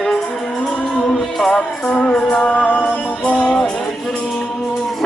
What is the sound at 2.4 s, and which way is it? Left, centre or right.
Music, left.